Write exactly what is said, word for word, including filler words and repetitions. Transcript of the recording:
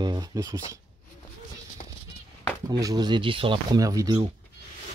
Le souci. Comme je vous ai dit sur la première vidéo.